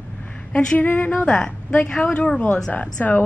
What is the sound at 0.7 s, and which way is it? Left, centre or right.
Speech, left.